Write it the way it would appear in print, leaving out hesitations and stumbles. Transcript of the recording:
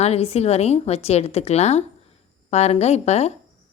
4 whistle வரையும் வச்சு எடுத்துக்கலாம். பாருங்கள், இப்போ.